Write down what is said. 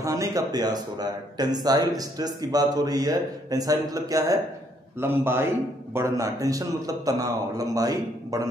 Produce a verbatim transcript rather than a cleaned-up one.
बढ़ाने का प्रयास हो रहा है। टेंसाइल स्ट्रेस की बात हो रही है। टेंसाइल मतलब क्या है? लंबाई बढ़ना, टेंशन मतलब तनाव, लंबाई बढ़ना।